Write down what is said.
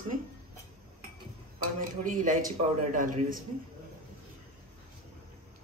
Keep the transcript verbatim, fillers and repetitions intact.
इसमें और मैं थोड़ी इलायची पाउडर डाल रही हूँ इसमें।